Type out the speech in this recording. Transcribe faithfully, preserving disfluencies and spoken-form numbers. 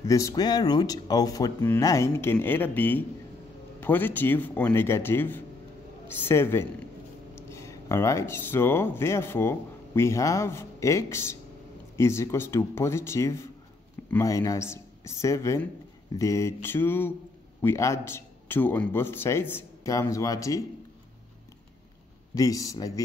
The square root of forty-nine can either be positive or negative seven. All right, so therefore we have x is equals to positive minus seven. The two, we add two on both sides, comes what? This, like this.